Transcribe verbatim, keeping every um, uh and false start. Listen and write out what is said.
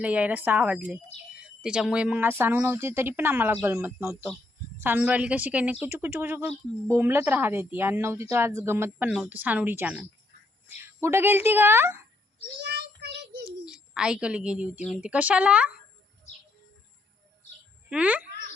यायला सहा वाजले. त्याच्यामुळे मग आज सानू नव्हती तरी पण आम्हाला गलमत नव्हतं. सानू राहिली कशी काही नाही, कुचू कुचू कुचू बोंबलत राहत येते आणि नव्हती तर आज गमत पण नव्हतं सानुडीच्यानं. कुठं गेलती ग? आईकडे गेली होती म्हणते. कशाला? हम्म?